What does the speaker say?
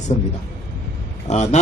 섭니다.